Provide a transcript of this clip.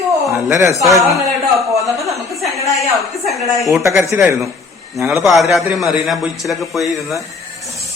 നല്ല രസമായിരുന്നു. പാവങ്ങൾ കേട്ടോ. പോന്നപ്പോ നമുക്ക് സങ്കടായി, അവർക്ക് സങ്കടായി. കൂട്ടക്കരച്ചിലായിരുന്നു. ഞങ്ങള് പാതിരാത്രി മെറീന ബീച്ചിലൊക്കെ പോയി ഇരുന്ന്.